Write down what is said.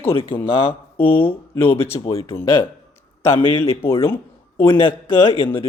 കുറിക്കുന്ന ഉ ലോപിച്ചു പോയിട്ടുണ്ട്. തമിഴിൽ ഇപ്പോഴും ഉനക്ക് എന്നൊരു